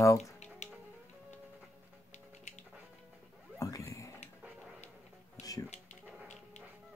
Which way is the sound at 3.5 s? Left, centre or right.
Left.